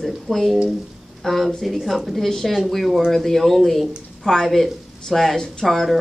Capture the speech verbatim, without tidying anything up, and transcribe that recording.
The Queen um, City competition, we were the only private slash charter.